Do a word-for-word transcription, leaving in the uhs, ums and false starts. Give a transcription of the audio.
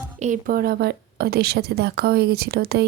এরপর আবার ওদের সাথে দেখা হয়ে গেছিলো, তাই।